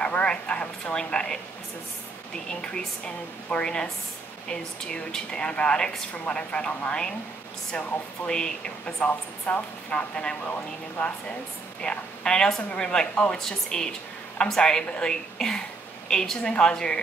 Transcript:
I have a feeling that this is the increase in blurriness is due to the antibiotics from what I've read online. So hopefully it resolves itself. If not, then I will need new glasses. Yeah. And I know some people are gonna be like, oh, it's just age. I'm sorry, but like, age doesn't cause your